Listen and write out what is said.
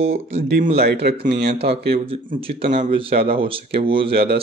Dim light रखनी है ताकि जितना भी ज़्यादा हो सके वो ज़्यादा।